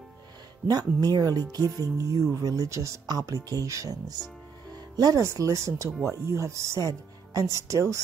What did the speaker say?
not merely giving you religious obligations. Let us listen to what you have said and still